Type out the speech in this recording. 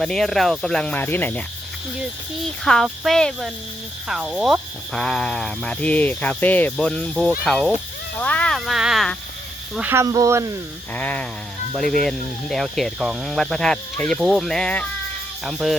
วันนี้เรากำลังมาที่ไหนเนี่ย อยู่ที่คาเฟ่บนเขา พามาที่คาเฟ่บนภูเขา เพราะว่ามาทำบุญ บริเวณแนวเขตของวัดพระธาตุชัยภูมินะฮะอำเภอ